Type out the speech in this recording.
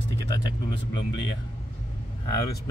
Mesti kita cek dulu sebelum beli ya. Harus.